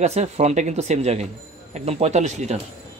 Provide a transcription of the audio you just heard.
আছে, ফ্রন্টে কিন্তু সেম জায়গায় একদম 45 লিটার।